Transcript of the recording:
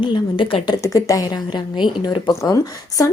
எல்லாம் வந்து கட்டுறதுக்கு தயாராகிறாங்க. இன்னொரு பக்கம்.